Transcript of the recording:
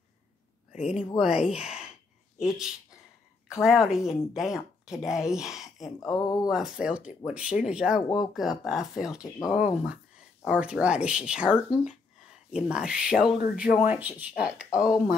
But anyway, it's cloudy and damp today. And oh, I felt it. As soon as I woke up, I felt it. Oh, my arthritis is hurting in my shoulder joints. It's like, oh my.